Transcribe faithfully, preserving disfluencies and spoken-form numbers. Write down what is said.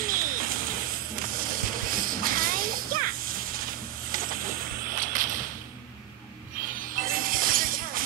Me. Hi-ya! Our inhibitor turret.